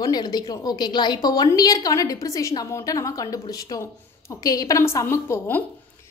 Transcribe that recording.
எழுதிக்கிறோம். ஓகேங்களா? இப்போ ஒன் இயர்க்கான டிப்ரிசியேஷன் அமௌண்ட்டை நம்ம கண்டுபிடிச்சிட்டோம். ஓகே, இப்போ நம்ம சம்முக்கு போவோம்.